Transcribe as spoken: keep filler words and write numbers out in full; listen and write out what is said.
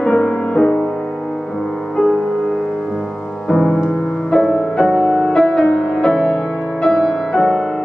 (no speech)